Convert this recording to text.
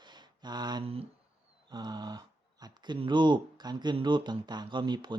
การ อัดขึ้นรูป การขึ้นรูปต่างๆ ก็มีผล